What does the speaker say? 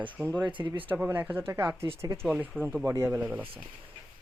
সুন্দর এই থ্রি পিসটা পাবেন 1000 টাকা, 38 থেকে 44 পর্যন্ত বডি অ্যাভেলেবেল আছে।